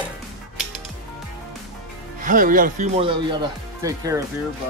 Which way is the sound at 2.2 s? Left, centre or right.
Right.